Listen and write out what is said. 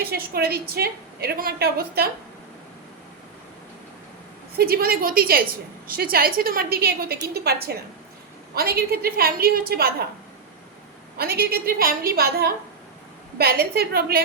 শেষ করে দিচ্ছে, এরকম একটা অবস্থা। সে জীবনে গতি চাইছে, সে চাইছে তোমার দিকে এগোতে, কিন্তু পারছে না। অনেকের ক্ষেত্রে ফ্যামিলি হচ্ছে বাধা, অনেকের ক্ষেত্রে ফ্যামিলি বাধা, ব্যালেন্সের প্রবলেম।